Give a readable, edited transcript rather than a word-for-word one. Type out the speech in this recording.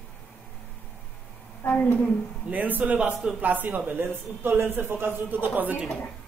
Lens হলে বাস্তব প্লাসই হবে। লেন্স, উত্তল লেন্সের ফোকাস দূরত্ব তো পজিটিভ।